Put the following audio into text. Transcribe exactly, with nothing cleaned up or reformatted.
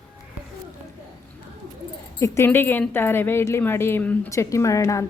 ಈಗ ತಿಂಡಿಗೆ ಅಂತ ರವೆ ಇಡ್ಲಿ ಮಾಡಿ ಚಟ್ನಿ ಮಾಡೋಣ ಅಂತ.